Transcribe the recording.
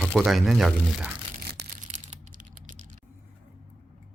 갖고 다니는 약입니다.